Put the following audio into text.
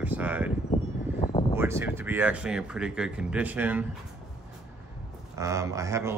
Side. Wood seems to be actually in pretty good condition. I haven't